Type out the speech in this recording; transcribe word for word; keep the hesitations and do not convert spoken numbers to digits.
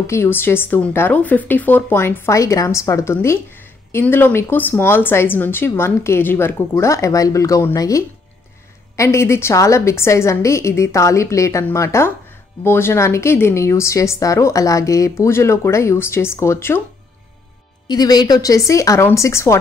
Use చేస్తూ ఉంటారు. Fifty four point five grams పడుతుంది. ఇందులో మీకు స్మాల్ సైజ్ నుంచి వన్ కేజీ వరకు కూడా అవైలబుల్గా ఉన్నాయి. అండ్ ఇది చాలా బిగ్ సైజ్ అండి. ఇది తాళీ ప్లేట్ అన్నమాట. భోజనానికి దీన్ని యూస్ చేస్తారు, అలాగే పూజలో కూడా యూస్ చేసుకోవచ్చు. ఇది వెయిట్ వచ్చేసి అరౌండ్ సిక్స్.